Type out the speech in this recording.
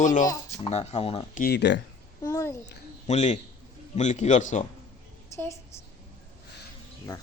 বলো না, খাবো না। কি রে? মুলি। মুলি, মুলি কি করছো? না।